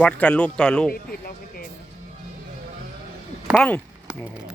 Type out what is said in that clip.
วัดกันลูกต่อลูก ตีผิดเราไปเกม ปังโอ้โห